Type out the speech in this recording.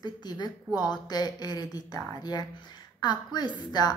Rispettive quote ereditarie. A questa